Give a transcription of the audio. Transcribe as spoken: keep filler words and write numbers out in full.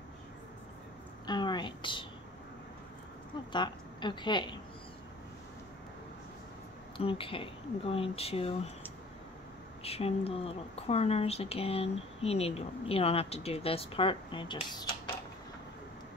All right, love that. Okay. Okay, I'm going to trim the little corners again. You need to, you don't have to do this part. I just